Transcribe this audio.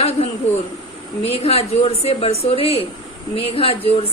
घनघोर, मेघा जोर से बरसो रे, मेघा जोर।